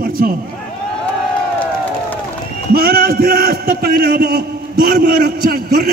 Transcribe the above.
पर्छ। महाराज धीराज, तपाईँले अब धर्म रक्षा गर्ने।